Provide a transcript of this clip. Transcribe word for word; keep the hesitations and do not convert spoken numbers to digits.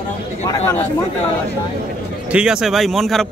অনেক ভালোবাসি, মন থেকে ভালোবাসি। ঠিক আছে ভাই, মন খারাপ।